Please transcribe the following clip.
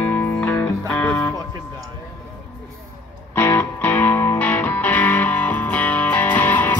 I was fucking dying, bro.